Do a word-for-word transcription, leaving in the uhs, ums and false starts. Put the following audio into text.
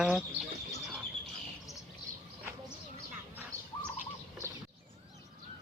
บ